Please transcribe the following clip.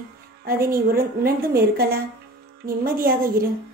அதை நீ உணர்ந்தும் இருக்கலாம். நிம்மதியாக இரு.